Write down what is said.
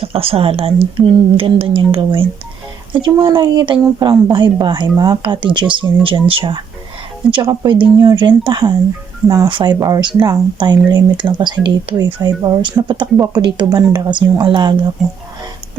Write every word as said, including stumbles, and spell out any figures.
Sa kasalan. Yung ganda niyang gawin. At yung mga nakikita niyo parang bahay-bahay, mga cottages yan dyan siya. At saka pwede nyo rentahan, mga five hours lang. Time limit lang kasi dito eh, five hours. Napatakbo ako dito banda kasi yung alaga ko.